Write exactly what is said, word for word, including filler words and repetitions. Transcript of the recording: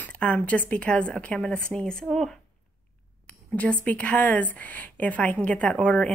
Um, just because, okay, I'm gonna sneeze. Oh, just because if I can get that order in.